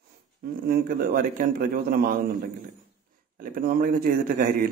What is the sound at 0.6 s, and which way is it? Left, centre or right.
A man's voice, right.